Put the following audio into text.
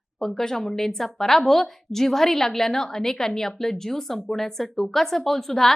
पंकजा मुंडेंचा पराभव जिव्हारी लागल्यानं अनेकांनी आपलं जीव संपवण्याचं टोकाचं पाऊल सुद्धा.